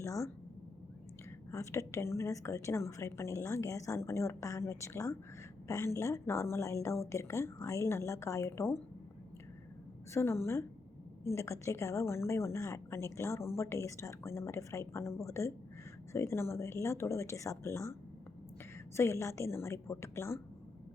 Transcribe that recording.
After 10 minutes கழித்து நம்ம fry பண்ணிடலாம். கேஸ் ஆன் பண்ணி ஒரு பேன் வச்சுக்கலாம். பேனில் நார்மல் ஆயில் தான் ஊற்றிருக்கேன். ஆயில் நல்லா காயட்டும். ஸோ நம்ம இந்த கத்திரிக்காவை ஒன் பை ஒன்னாக ஆட் பண்ணிக்கலாம். ரொம்ப டேஸ்ட்டாக இருக்கும் இந்த மாதிரி ஃப்ரை பண்ணும்போது. ஸோ இது நம்ம எல்லாத்தோடு வச்சு சாப்பிட்லாம். ஸோ எல்லாத்தையும் இந்த மாதிரி போட்டுக்கலாம்.